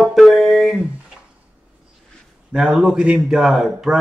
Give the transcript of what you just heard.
Now look at him go.